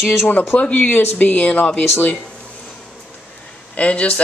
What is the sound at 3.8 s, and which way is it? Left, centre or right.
Speech, left.